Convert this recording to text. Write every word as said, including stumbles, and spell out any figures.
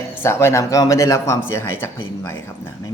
สระว่ายน้ำก็ไม่ได้รับความเสียหายจากแผ่นดินไหวครับนะไม่